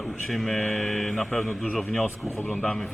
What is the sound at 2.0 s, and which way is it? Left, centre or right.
Speech, left.